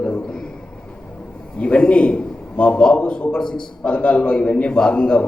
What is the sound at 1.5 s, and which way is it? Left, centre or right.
A man's voice, left.